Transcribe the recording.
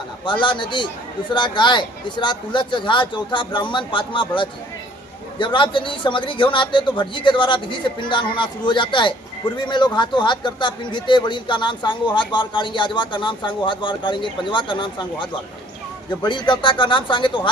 पहला नदी, दूसरा गाय, तीसरा तुलस झाड़, चौथा ब्राह्मण, पांचवा बड़ा चीज। जब रामचंद्र जी सामग्री घेऊन आते तो भटजी के द्वारा विधि से पिंडदान होना शुरू हो जाता है। पूर्वी में लोग हाथों हाथ करता पिंड घेते, वडील का नाम सांगो हाथ बाहर काढ़ेंगे, आजवा का नाम सांगो हाथ बाहर काढ़ेंगे, पंजवा का नाम सांगो हाथ बाहर काढ़ेंगे। जब वडील कर्ता का नाम सांगे तो हाथ।